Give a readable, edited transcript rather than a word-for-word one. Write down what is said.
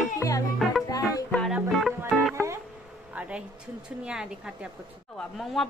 अभी बज रहा है 11 बजने वाला है। और छुनछुनिया है, दिखाते हैं आपको। महुआ।